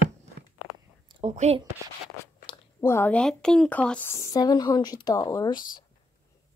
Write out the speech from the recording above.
Okay. Well, that thing costs $700.